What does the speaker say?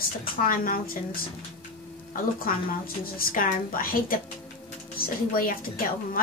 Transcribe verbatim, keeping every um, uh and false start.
To climb mountains. I love climbing mountains in Skyrim, but I hate the silly way you have to get up them.